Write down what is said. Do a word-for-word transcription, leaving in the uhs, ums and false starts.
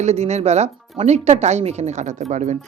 দিনের বেলা অনেকটা টাইম এখানে কাটাতে পারবেন।